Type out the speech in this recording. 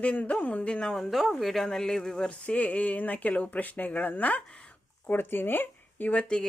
ಮುಂದಿನ ಒಂದು ವಿಡಿಯೋನಲ್ಲಿ ವಿವರಿಸಿ ಇನ್ನು ಕೆಲವು ಪ್ರಶ್ನೆಗಳನ್ನು ಕೊಡ್ತೀನಿ. ಇವತ್ತಿಗೆ.